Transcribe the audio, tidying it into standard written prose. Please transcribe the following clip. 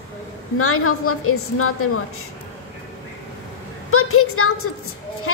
9 health left is not that much. But Pink's down to 10.